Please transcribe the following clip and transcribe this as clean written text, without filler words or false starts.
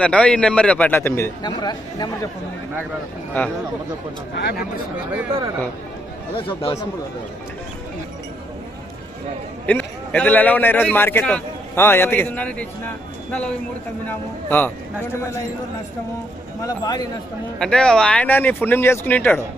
అంటావా? ఈ నెంబర్ చెప్పు అట్లా 9. నెంబర్ చెప్పండి. ఎద్దులు ఎలా ఉన్నాయి ఈరోజు మార్కెట్? ఎంతకి? 5.5 తెచ్చిన, 43 కమ్మినాము. 2,500 నష్టము, మళ్ళీ బాడీ నష్టము. అంటే ఆయన నీ పుణ్యం చేసుకుని ఉంటాడు.